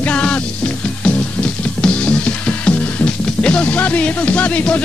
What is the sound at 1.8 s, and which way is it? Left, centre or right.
Music, centre.